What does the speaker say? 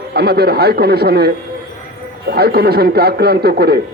আমাদের হাই কমিশনকে আক্রান্ত করে।